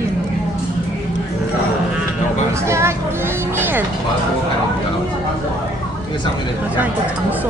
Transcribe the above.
虾伊面，因为上面的好像一个长寿。